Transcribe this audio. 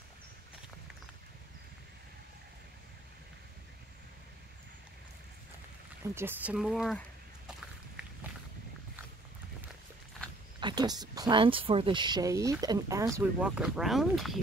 And just some more, I guess, plants for the shade. And as we walk around